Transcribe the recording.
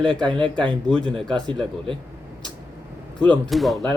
လဲကင်လဲကင်ဘူးကျွန်တယ်ကာစီလက်ကိုလေထူးတော့မထူးပါဘူး။